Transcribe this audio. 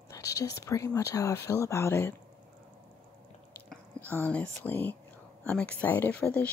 That's just pretty much how I feel about it. Honestly, I'm excited for this.